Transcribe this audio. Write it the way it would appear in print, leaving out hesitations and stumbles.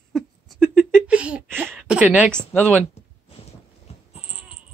Okay, next. Another one.